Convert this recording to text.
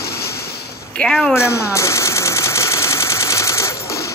क्या हो रहा है माँ?